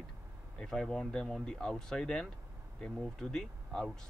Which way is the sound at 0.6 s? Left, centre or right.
Centre.